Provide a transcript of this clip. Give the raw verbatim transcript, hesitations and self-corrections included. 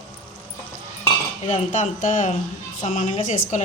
ఇదంతా అంతా సమానంగా చేసుకోవాలి.